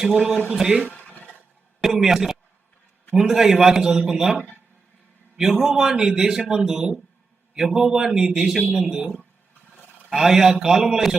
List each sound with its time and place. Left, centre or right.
0.0 s a man's voice: centre
0.9 s a sound: left
1.8 s a man's voice: centre
5.4 s a man's voice: centre
10.1 s a man's voice: centre